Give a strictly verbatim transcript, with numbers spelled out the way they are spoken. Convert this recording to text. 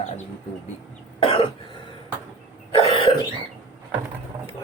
Nin tubig.